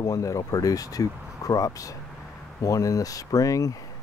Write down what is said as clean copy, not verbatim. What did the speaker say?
One that'll produce two crops, one in the spring.